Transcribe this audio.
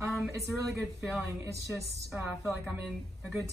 It's a really good feeling. It's just, I feel like I'm in a good